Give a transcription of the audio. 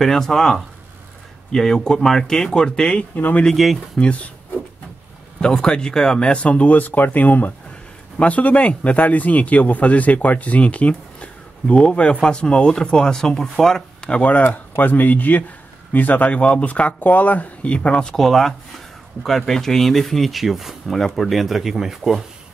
Diferença lá, ó. E aí eu marquei, cortei e não me liguei nisso. Então fica a dica aí, ó, meçam duas, cortem uma. Mas tudo bem, detalhezinho aqui, eu vou fazer esse recortezinho aqui do ovo, aí eu faço uma outra forração por fora. Agora quase meio-dia, início da tarde eu vou lá buscar a cola e para nós colar o carpete aí em definitivo. Vamos olhar por dentro aqui como é que ficou.